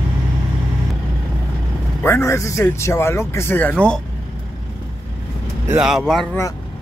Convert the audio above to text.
Bueno, ese es el chavalón que se ganó la barra.